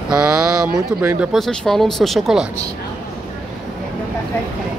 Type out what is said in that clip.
Ah, muito bem. Depois vocês falam do seu chocolate.